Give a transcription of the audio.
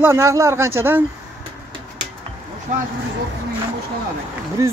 Bular narxlari qanchadan? Boshlanish 130 mingdan boshlanadi.